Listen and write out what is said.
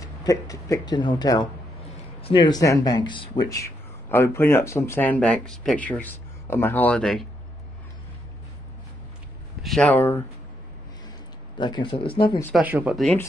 Picton Hotel. It's near the sandbanks, which I'll be putting up some sandbanks pictures of my holiday. Shower, that kind of stuff. It's nothing special, but the interesting